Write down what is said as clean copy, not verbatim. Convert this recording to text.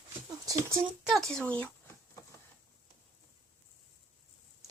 진짜 죄송해요.